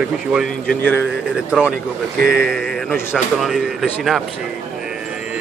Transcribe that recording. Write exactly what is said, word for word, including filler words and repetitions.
Qui ci vuole un ingegnere elettronico perché a noi ci saltano le, le sinapsi.